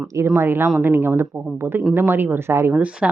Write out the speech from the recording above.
இது மாதிரிலாம் வந்து நீங்கள் வந்து போகும்போது இந்த மாதிரி ஒரு சாரீ வந்து.